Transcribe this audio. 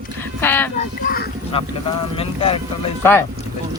काय? आपल्याला मेन कॅरेक्टरला काय?